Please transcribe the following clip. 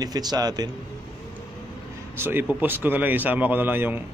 Benefit sa atin. So ipopost ko na lang, isama ko na lang yung